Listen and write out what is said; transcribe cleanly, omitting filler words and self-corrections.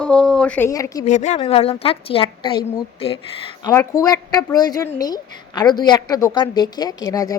তো সেই আর কি ভেবে আমি ভাবলাম থাক, চেয়ারটা এই মুহূর্তে আমার খুব একটা প্রয়োজন নেই, আরও দুই একটা দোকান দেখে কেনা যাবে।